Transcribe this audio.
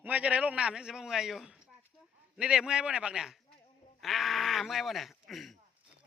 เมื่อยจะได้ลงน้ำยังสิมาเมื่อยอยู่ นี่เด้เมื่อยบ่เนี่ยบักเนี่ย เมื่อยบ่เนี่ย